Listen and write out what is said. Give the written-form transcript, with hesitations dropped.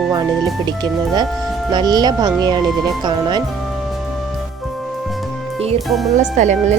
പൂവാണ് ഇതിൽ പിടിക്കുന്നത്. നല്ല ഭംഗിയാണ് ഇതിനെ കാണാൻ. ഈർപ്പമുള്ള സ്ഥലങ്ങളിൽ.